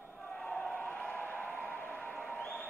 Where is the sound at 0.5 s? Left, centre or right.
Left.